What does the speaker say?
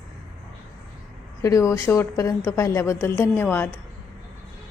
Video शेवटपर्यंत पाहिल्याबद्दल धन्यवाद.